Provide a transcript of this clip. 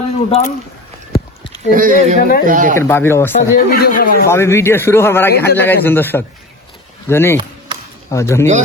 উঠান। এই দেখেন বাবির অবস্থা। বাবি ভিডিও শুরু হবার আগে হাত লাগাইছেন দর্শক। জনি, ও জনি।